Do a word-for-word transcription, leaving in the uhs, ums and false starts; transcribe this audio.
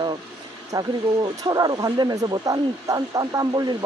자, 그리고 철화로 간다면서 뭐 딴, 딴, 딴, 딴 볼일.